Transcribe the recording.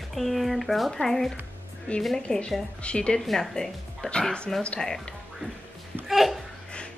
And we're all tired. Even Acacia. She did nothing, but she's the most tired.